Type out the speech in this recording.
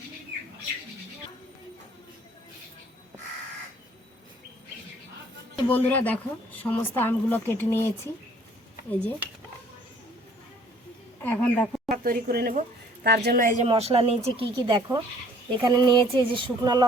বন্ধুরা দেখো, সমস্ত আমগুলো কেটে নিয়েছি। এই যে এখন দেখো তৈরি করে নেব। তার জন্য এই যে মশলা নিয়েছি কি কি দেখো, এখানে নিয়েছি এই যে শুকনো।